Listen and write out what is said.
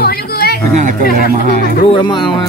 Tengah aku ramah. Bro, ramah.